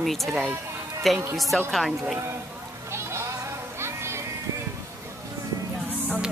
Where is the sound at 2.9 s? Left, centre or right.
Right.